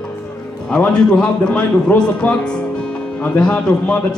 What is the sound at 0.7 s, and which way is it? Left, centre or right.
Speech, centre.